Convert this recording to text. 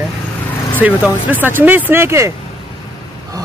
सही बताऊं इसमें सच में स्नेक है।